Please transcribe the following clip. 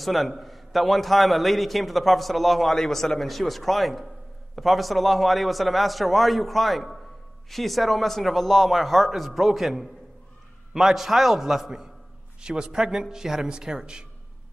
Sunan that one time a lady came to the Prophet ﷺ and she was crying. The Prophet ﷺ asked her, why are you crying? She said, O Messenger of Allah, my heart is broken. My child left me. She was pregnant, she had a miscarriage.